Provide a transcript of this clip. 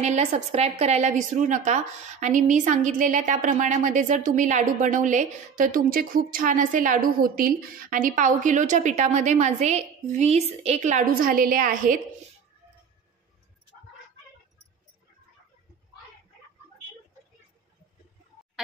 चॅनलला सबस्क्राईब करायला विसरू नका आणि मी सांगितलेल्या त्या प्रमाणामध्ये जर तुम्ही लाडू बनवले तर तुमचे खूप छान असे लाडू होतील. आणि पाव किलोच्या पिठामध्ये माझे 20 एक लाडू झालेले आहेत.